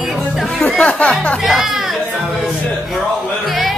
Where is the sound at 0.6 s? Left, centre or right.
Centre.